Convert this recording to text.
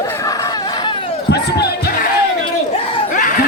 పసుపులేటి రంగయ్య గారు.